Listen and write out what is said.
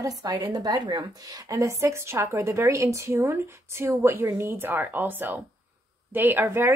Satisfied in the bedroom. And the sixth chakra, they're very in tune to what your needs are also. They are very